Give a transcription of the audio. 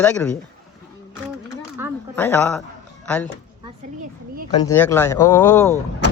જાગી હા હા, હાલ. કંચન એકલા. ઓ.